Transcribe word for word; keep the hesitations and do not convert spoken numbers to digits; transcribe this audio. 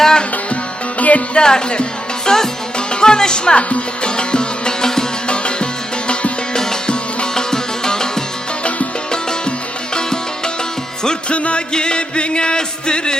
Yetti artık. Sus, konuşma. Fırtına gibi estirir.